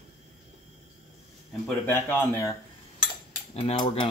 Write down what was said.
And put it back on there. And now we're going